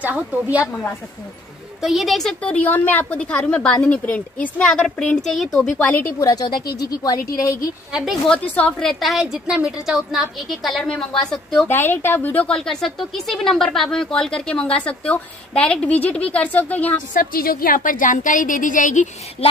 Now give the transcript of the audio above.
चाहो तो भी आप मंगा सकते हो। तो ये देख सकते हो रियोन में आपको दिखा रही हूँ मैं बांधनी प्रिंट। इसमें अगर प्रिंट चाहिए तो भी क्वालिटी पूरा 14 kg की क्वालिटी रहेगी। फैब्रिक बहुत ही सॉफ्ट रहता है, जितना मीटर चाहो उतना आप एक एक कलर में मंगवा सकते हो। डायरेक्ट आप वीडियो कॉल कर सकते हो, किसी भी नंबर पर आप हमें कॉल करके मंगा सकते हो, डायरेक्ट विजिट भी कर सकते हो। यहाँ सब चीजों की यहाँ पर जानकारी दे दी जाएगी।